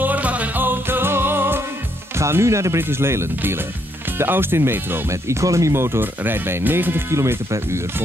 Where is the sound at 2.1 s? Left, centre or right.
Right.